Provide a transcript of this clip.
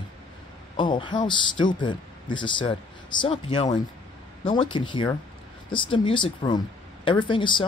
Oh, how stupid, Lisa said. Stop yelling. No one can hear. This is the music room. Everything is